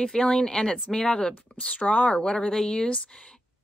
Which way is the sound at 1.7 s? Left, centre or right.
Left.